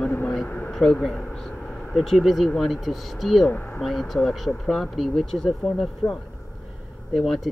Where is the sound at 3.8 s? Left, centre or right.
Centre.